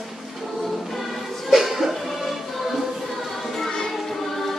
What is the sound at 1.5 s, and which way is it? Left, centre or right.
Music, centre.